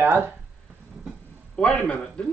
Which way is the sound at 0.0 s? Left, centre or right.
Right.